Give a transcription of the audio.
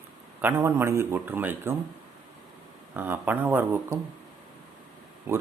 கணவன் மனைவி ஒற்றுமைக்கும் பணவரவுக்கும் ஒரு.